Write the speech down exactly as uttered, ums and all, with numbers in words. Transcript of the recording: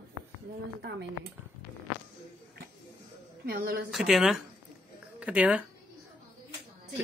乐乐是大美女，没有乐乐是。快点啊！快点啊！